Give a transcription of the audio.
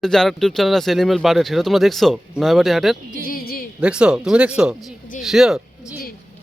যে আরেক YouTube channel আছে এলিমেল বার্ডেট, সেটা তোমরা দেখছো নয়াবাটি হাটের? জি জি। দেখছো? তুমি দেখছো? জি। শিওর? জি।